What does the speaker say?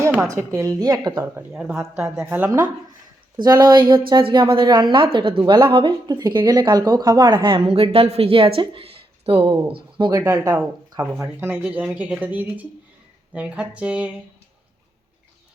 মাছের তেল দিয়ে একটা তরকারি, আর ভাতটা দেখালাম না। তো চলো, এই হচ্ছে আজকে আমাদের রান্না। তো এটা দুবেলা হবে, একটু থেকে গেলে কালকেও খাবো। আর হ্যাঁ, মুগের ডাল ফ্রিজে আছে, তো মুগের ডালটাও খাবো। আর এখানে এই যে জ্যামিকে খেতে দিয়ে দিচ্ছি, জ্যামি খাচ্ছে।